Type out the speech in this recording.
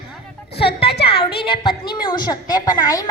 स्वतःच्या आवडीने पत्नी मिळू शकते, पण आई.